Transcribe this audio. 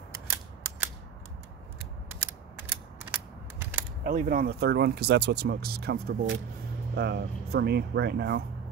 I leave it on the third one because that's what smokes comfortable for me right now.